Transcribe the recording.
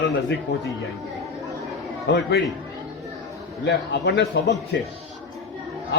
નજીક પહોંચી ગયા. સમજ પડી? એટલે આપણને સબક છે. આ.